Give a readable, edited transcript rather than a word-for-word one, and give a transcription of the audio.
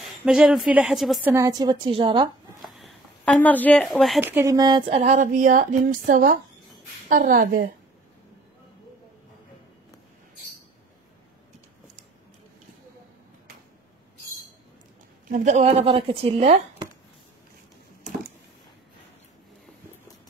مجال الفلاحة والصناعة والتجارة. المرجع واحد الكلمات العربية للمستوى الرابع. نبدأ على بركة الله.